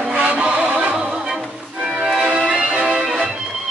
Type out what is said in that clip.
Amor.